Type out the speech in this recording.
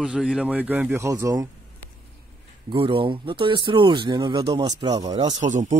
Ile moje gołębie chodzą górą, no to jest różnie, no wiadoma sprawa. Raz chodzą pół.